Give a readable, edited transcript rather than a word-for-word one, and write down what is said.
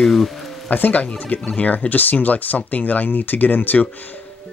I think I need to get in here. It just seems like something that I need to get into.